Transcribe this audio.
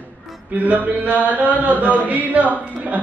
Pil na pil na ano, doggy, no?